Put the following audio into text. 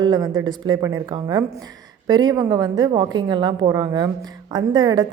வந்து டிஸ்பிளே பண்ணியிருக்காங்க. பெரியவங்க வந்து வாக்கிங் எல்லாம் போகிறாங்க. அந்த இடத்துல.